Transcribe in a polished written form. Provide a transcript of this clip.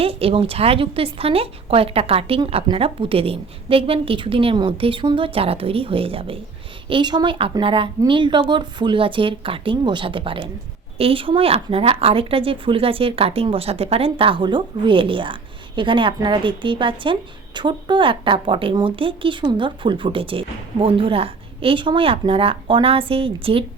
এবং ছায়াযুক্ত স্থানে কয়েকটা কাটিং আপনারা পুঁতে দিন, দেখবেন কিছুদিনের মধ্যেই সুন্দর চারা তৈরি হয়ে যাবে। এই সময় আপনারা নীলটগর ফুল গাছের কাটিং বসাতে পারেন। এই সময় আপনারা আরেকটা যে ফুল গাছের কাটিং বসাতে পারেন তা হলো রুয়েলিয়া। এখানে আপনারা দেখতেই পাচ্ছেন ছোট্ট একটা পটের মধ্যে কি সুন্দর ফুল ফুটেছে। বন্ধুরা, এই সময় আপনারা অনায়াসে জেড।